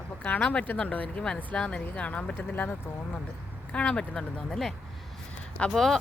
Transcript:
അപ്പോൾ കാണാൻ പറ്റുന്നുണ്ടോ? എനിക്ക് മനസ്സിലാകുന്ന, എനിക്ക് കാണാൻ പറ്റുന്നില്ല എന്ന് തോന്നുന്നുണ്ട്. കാണാൻ പറ്റുന്നുണ്ടെന്ന് തോന്നുന്നല്ലേ? അപ്പോൾ.